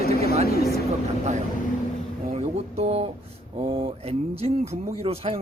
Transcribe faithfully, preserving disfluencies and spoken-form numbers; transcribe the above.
되게 많이 있을 것 같아요. 어, 요것도 어, 엔진 분무기로 사용.